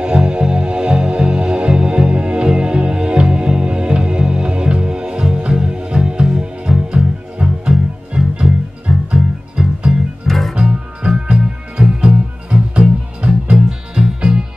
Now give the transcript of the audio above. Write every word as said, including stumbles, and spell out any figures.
(no speech)